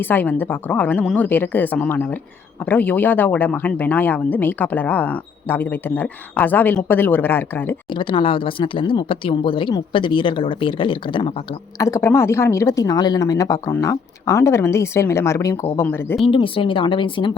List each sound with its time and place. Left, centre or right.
0.0 s speech: centre
7.9 s speech: left
16.2 s speech: left